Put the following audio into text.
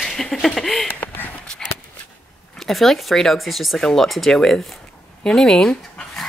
I feel like 3 dogs is just like a lot to deal with. You know what I mean?